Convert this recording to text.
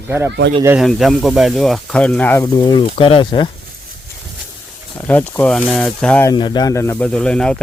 ઘરે પહોંચી જાય છે ને જમકુબાઈ જો ખડ ને આગડું ઓળું કરે છે, રચકો અને ઝાડ ને દાંડા ને બધું લઈને આવતા.